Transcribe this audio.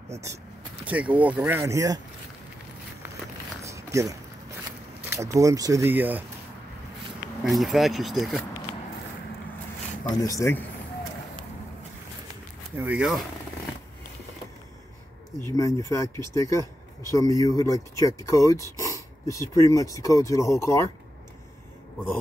Let's take a walk around here. Get a glimpse of the manufacturer sticker on this thing. There we go. There's your manufacturer sticker. For some of you who'd like to check the codes, this is pretty much the codes of the whole car, or the whole